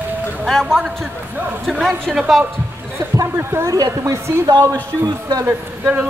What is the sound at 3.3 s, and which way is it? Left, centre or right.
Speech, right.